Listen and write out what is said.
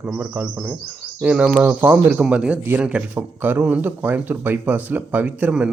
Number call பண்ணுங்கள். நம்ம form இருக்கும் பார்த்தீங்கன்னா தீரன் கேட்டில் ஃபார்ம், கரூர் வந்து கோயம்புத்தூர் பைபாஸில் பவித்திரம்.